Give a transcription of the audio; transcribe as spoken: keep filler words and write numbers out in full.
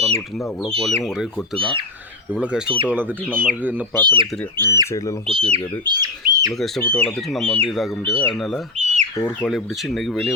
திறந்து விட்டுருந்தா அவ்வளோ கோழியும் ஒரே கொத்து தான். இவ்வளோ கஷ்டப்பட்டு வளர்த்துட்டு நமக்கு இன்னும் பார்த்தாலே தெரியும், இந்த சைட்லலாம் கொத்தி இருக்காது. இவ்வளோ கஷ்டப்பட்டு வளர்த்துட்டு நம்ம வந்து இதாக முடியாது. அதனால் ஒவ்வொரு கோழியை பிடிச்சி இன்றைக்கி வெளியே.